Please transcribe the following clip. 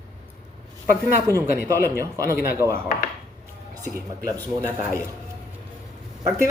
Pag tinapon yung ganito, alam nyo kung ano ginagawa ko? Sige, mag-gloves muna tayo. Pag